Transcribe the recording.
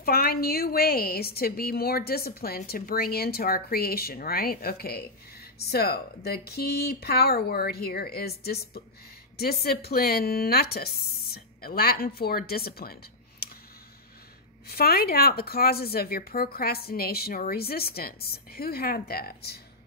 Find new ways to be more disciplined to bring into our creation, right? Okay, so the key power word here is disciplinatus, Latin for disciplined. Find out the causes of your procrastination or resistance. Who had that?